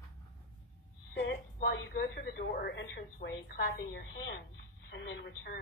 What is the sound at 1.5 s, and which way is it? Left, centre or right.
Speech, left.